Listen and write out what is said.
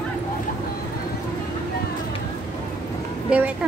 Dewek kan.